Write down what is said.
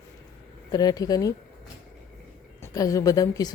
तर या ठिकाणी काजू बदाम किसून.